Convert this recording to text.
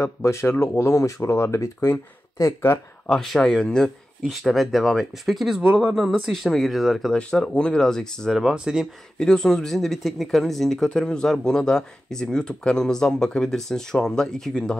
Başarılı olamamış buralarda Bitcoin tekrar aşağı yönlü işleme devam etmiş. Peki biz buralardan nasıl işleme gireceğiz arkadaşlar? Onu birazcık sizlere bahsedeyim. Biliyorsunuz bizim de bir teknik analiz indikatörümüz var. Buna da bizim YouTube kanalımızdan bakabilirsiniz. Şu anda 2 gün daha.